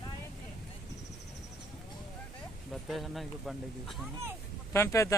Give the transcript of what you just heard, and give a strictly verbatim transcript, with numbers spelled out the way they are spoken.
बत्ते हना इगे बंडी गीसना। पंपेदा।